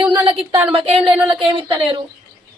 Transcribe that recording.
ఉన్న వాళ్ళకి ఇస్తాను, మాకేం లేని వాళ్ళకి ఏమి ఇస్తలేరు.